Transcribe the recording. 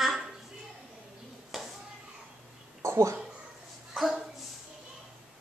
Qu. Qu.